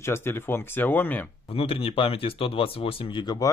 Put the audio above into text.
Сейчас телефон Xiaomi, внутренней памяти 128 ГБ.